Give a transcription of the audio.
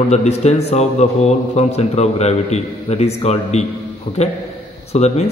The distance of the hole from center of gravity, that is called D. Okay, so that means.